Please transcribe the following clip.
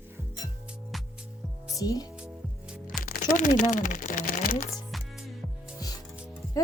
Сіль, чорний мелений перець.